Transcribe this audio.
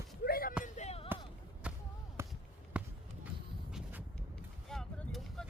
고래 잡는 데야. 야, 그래도 여기까지.